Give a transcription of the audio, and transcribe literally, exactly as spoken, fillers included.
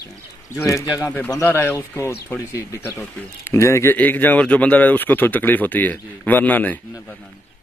जो एक जगह पे बंधा रहे उसको थोड़ी सी दिक्कत होती है। यानी कि एक जगह पर जो बंदा रहे उसको थोड़ी तकलीफ होती है, वरना नहीं। नहीं, वरना नहीं।